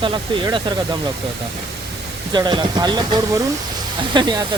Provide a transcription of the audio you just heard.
लागतो, येडासारखा दम लागतो आता चढायला. खाल्लं पोट भरून आणि आता.